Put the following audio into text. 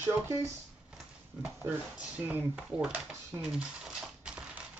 Showcase. 13, 14.